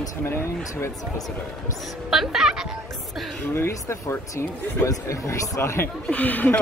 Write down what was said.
Intimidating to its visitors. Fun facts! Louis XIV was a Versailles.